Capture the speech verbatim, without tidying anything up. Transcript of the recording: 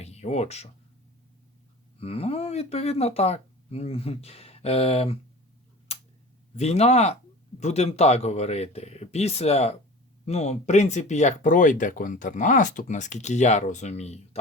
От що. Ну, відповідно, так. Е, війна, будемо так говорити, після, ну, в принципі, як пройде контрнаступ, наскільки я розумію,